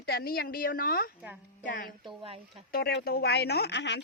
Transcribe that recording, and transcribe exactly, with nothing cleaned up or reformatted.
แต่นี่อย่างเดียวเนาะ จ้ะโตเร็วโตไวค่ะ โตเร็วโตไวเนาะอาหาร